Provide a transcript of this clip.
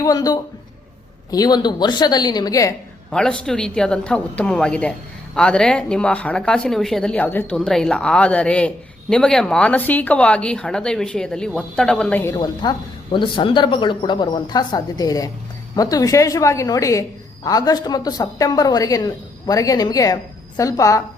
ಈ ಒಂದು ವರ್ಷದಲ್ಲಿ ನಿಮಗೆ ಬಹಳಷ್ಟು ರೀತಿಯಾದಂಥ ಉತ್ತಮವಾಗಿದೆ. ಆದರೆ ನಿಮ್ಮ ಹಣಕಾಸಿನ ವಿಷಯದಲ್ಲಿ ಯಾವುದೇ ತೊಂದರೆ ಇಲ್ಲ. ಆದರೆ ನಿಮಗೆ ಮಾನಸಿಕವಾಗಿ ಹಣದ ವಿಷಯದಲ್ಲಿ ಒತ್ತಡವನ್ನು ಹೇರುವಂಥ ಒಂದು ಸಂದರ್ಭಗಳು ಕೂಡ ಬರುವಂಥ ಸಾಧ್ಯತೆ ಇದೆ. ಮತ್ತು ವಿಶೇಷವಾಗಿ ನೋಡಿ, ಆಗಸ್ಟ್ ಮತ್ತು ಸೆಪ್ಟೆಂಬರ್ವರೆಗೆ ನಿಮಗೆ ಸ್ವಲ್ಪ.